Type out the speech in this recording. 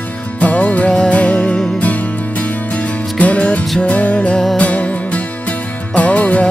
Alright. It's gonna turn out alright.